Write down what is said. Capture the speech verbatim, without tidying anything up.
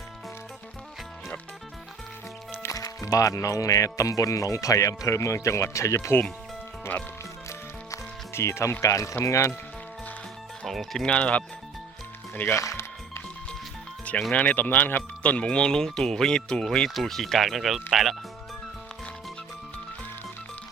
ครับ บ้านหนองแหนตำบลหนองไผ่อำเภอเมืองจังหวัดชัยภูมิครับ ที่ทำการทำงาน ของทีมงานนะครับ อันนี้ก็ เถียงนาในตำนานครับ ต้นมะม่วงลุงตู่พระยี่ตู่พระยี่ตู่ขี่กากนั่นก็ตายแล้ว